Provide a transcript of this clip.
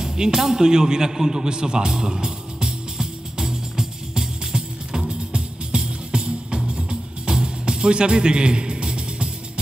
Intanto io vi racconto questo fatto. Voi sapete che